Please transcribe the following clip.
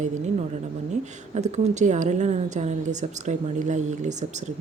ಇದ್ದೀನಿ, ನೋಡೋಣ ಬನ್ನಿ. ಅದಕ್ಕೂ ಮುಂಚೆ ಯಾರೆಲ್ಲ ನನ್ನ ಚಾನಲ್ಗೆ ಸಬ್ಸ್ಕ್ರೈಬ್ ಮಾಡಿಲ್ಲ, ಈಗಲೇ ಸಬ್ಸ್ಕ್ರೈಬ್.